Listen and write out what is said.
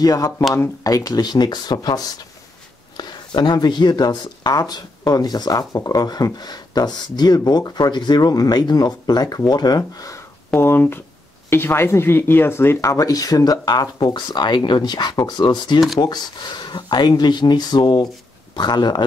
Hier hat man eigentlich nichts verpasst. Dann haben wir hier das Art, oh, nicht das Artbook, das Steelbook Project Zero Maiden of Black Water. Und ich weiß nicht, wie ihr es seht, aber ich finde Artbooks eigentlich, nicht Artbooks, Steelbooks eigentlich nicht so pralle.